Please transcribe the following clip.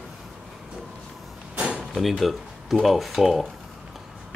Only the 2 out of 4.